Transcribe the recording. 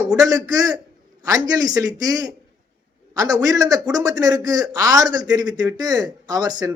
உடலுக்கு அஞ்சலி செலுத்தி அந்த உயிரிழந்த குடும்பத்தினருக்கு ஆறுதல் தெரிவித்துவிட்டு அவர் சென்றார்.